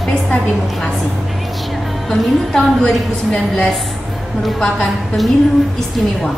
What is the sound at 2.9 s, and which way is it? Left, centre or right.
Speech, left.